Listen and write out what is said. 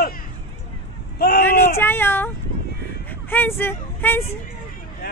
努力加油！Hands hands。